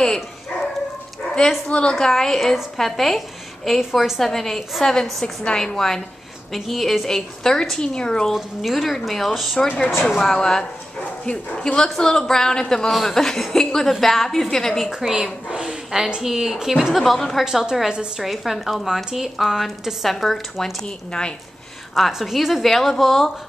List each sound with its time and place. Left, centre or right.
0.0 s dog: centre
1.7 s a woman's voice: left; by 4.9 s centre
4.9 s a woman's voice: centre
8.3 s a woman's voice: centre
11.0 s a woman's voice: left
14.9 s a woman's voice: centre
18.2 s speech: centre
20.0 s speech: centre
21.9 s speech: centre